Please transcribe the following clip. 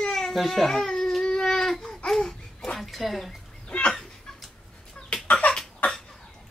कैसा है? अच्छा है।